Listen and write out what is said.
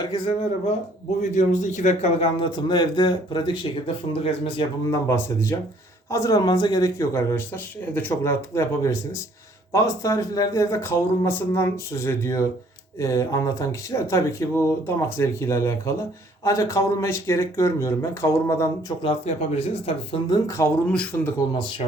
Herkese merhaba. Bu videomuzda 2 dakikalık anlatımla evde pratik şekilde fındık ezmesi yapımından bahsedeceğim. Hazır almanıza gerek yok arkadaşlar. Evde çok rahatlıkla yapabilirsiniz. Bazı tariflerde evde kavrulmasından söz ediyor anlatan kişiler. Tabii ki bu damak zevkiyle alakalı. Ancak kavrulma hiç gerek görmüyorum ben. Kavurmadan çok rahatlıkla yapabilirsiniz. Tabii fındığın kavrulmuş fındık olması şart.